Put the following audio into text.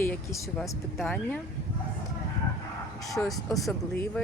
Якісь у вас питання, щось особливе.